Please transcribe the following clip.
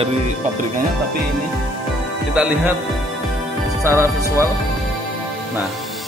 Dari pabrikannya, tapi ini kita lihat secara visual. Nah,